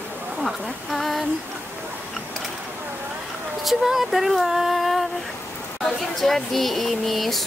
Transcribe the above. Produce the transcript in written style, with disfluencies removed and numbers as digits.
Kok nggak kelihatan? Lucu banget dari luar. Jadi ini.